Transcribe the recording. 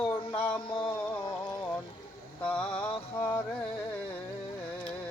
না মন তাহারে।